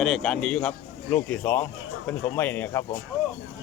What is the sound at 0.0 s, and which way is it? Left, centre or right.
A man's voice, centre.